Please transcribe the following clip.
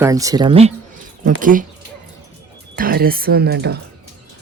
കാണിച്ചു തരാമേ. ഓക്കെ, രസം കേട്ടോ.